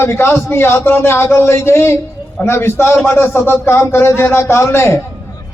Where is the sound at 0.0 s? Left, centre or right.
Left.